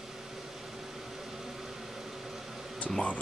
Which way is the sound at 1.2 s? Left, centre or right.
Centre.